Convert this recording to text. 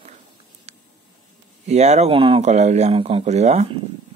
ୟାର ଗୁଣନ କଲାବେଳେ ଆମେ କ'ଣ କରିବା?